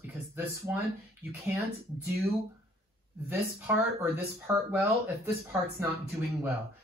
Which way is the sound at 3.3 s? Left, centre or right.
Centre.